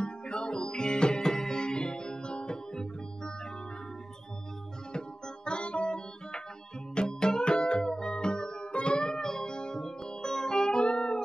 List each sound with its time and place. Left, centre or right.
0.0 s music: left
4.9 s music: left